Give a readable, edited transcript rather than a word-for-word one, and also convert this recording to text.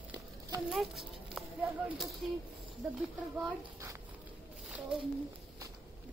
So next we are going to see the bitter gourd.